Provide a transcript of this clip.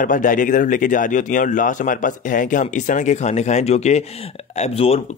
पास diarrhoea की तरफ लेके जा रही होती हैं। और लास्ट हमारे पास है कि हम इस तरह के खाने खाएं जो कि एब्जॉर्ब।